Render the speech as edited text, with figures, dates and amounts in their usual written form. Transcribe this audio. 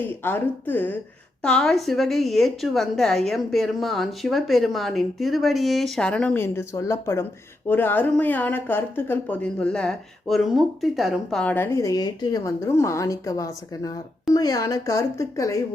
அறுத்து தாய் சிவகை ஏற்று வந்த எம்பெருமான் சிவபெருமானின் திருவடியே சரணம் என்று சொல்லப்படும் ஒரு அருமையான கருத்துக்கள் பொதிந்துள்ள ஒரு முக்தி தரும் பாடல். இதை ஏற்றி வந்துடும் மாணிக்க வாசகனார். அருமையான கருத்துக்களை.